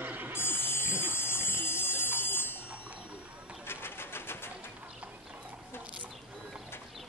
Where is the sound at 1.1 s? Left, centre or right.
Left.